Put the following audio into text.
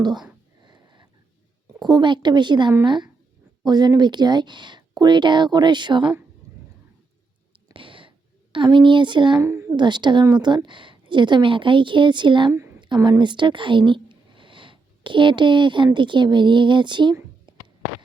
খুব একটা বেশি দাম না, ওজনে বিক্রি হয় 20 টাকা করে শ। আমি নিয়েছিলাম 10 টাকার মতন, যেহেতু আমি একাই খেয়েছিলাম, আমার মিস্টার খায়নি। খেয়ে টেয়ে এখান থেকে বেরিয়ে গেছি।